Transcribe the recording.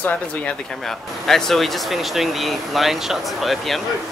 What happens when you have the camera out. Alright, so we just finished doing the line shots for OPM.